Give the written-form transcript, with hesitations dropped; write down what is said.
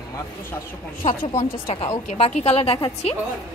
মাত্র 750। 750 টাকা। ওকে, বাকি কালার দেখাচ্ছি।